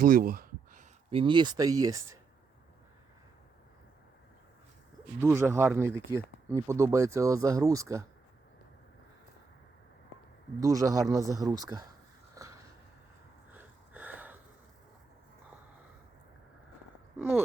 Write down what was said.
Важливо. Він є та є. Дуже гарний такий, мені подобається його загрузка. Дуже гарна загрузка. Ну,